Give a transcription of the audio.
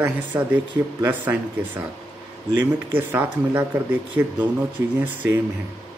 हिस्सा देखिए plus sign के साथ, लिमिट के साथ मिलाकर देखिए दोनों चीज़ें सेम हैं।